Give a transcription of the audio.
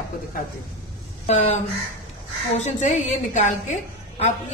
आपको दिखाती हूँ। पोर्शन से ये निकाल के आप।